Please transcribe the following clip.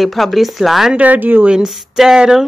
They probably slandered you instead.